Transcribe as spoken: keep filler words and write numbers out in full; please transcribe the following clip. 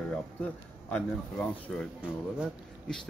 Yaptı. Annem Fransızca öğretmen olarak. İşte.